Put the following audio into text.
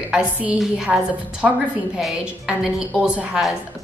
I see he has a photography page, and then he also has a